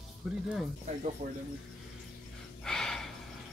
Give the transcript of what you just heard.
What are you doing? Alright, go for it, Emily.